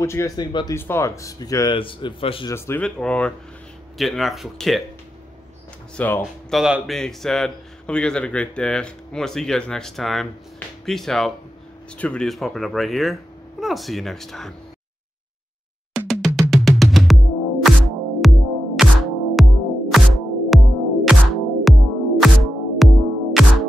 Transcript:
What you guys think about these fogs, because if I should just leave it or get an actual kit. So, with all that being said, hope you guys had a great day. I'm going to see you guys next time. Peace out. There's two videos popping up right here, and I'll see you next time.